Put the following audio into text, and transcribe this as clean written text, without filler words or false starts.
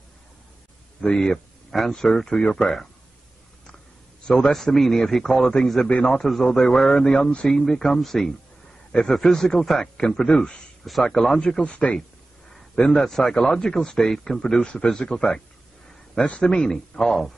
the answer to your prayer. So that's the meaning of he calleth things that be not as though they were, and the unseen become seen. If a physical fact can produce a psychological state, then that psychological state can produce a physical fact. That's the meaning of